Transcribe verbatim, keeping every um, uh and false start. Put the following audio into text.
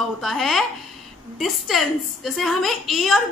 होता है डिस्टेंस। जैसे हमें ए और।